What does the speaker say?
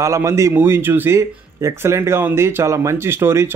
చాలా మంది ఈ మూవీని చూసి ఎక్సలెంట్గా ఉంది, చాలా మంచి స్టోరీ,